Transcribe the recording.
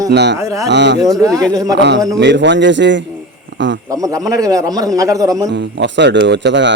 మీరు ఫోన్ చేసి రమ్మన్నాడు కదా, రమ్మని మాట్లాడుతావు, రమ్మను. వస్తాడు, వచ్చేదాకా.